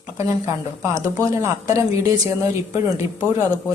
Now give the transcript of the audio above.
അപ്പം ഞാൻ കണ്ടു. അപ്പം അതുപോലെയുള്ള അത്തരം വീഡിയോ ചെയ്യുന്നവർ ഇപ്പോഴും ഉണ്ട്. ഇപ്പോഴും അതുപോലെ.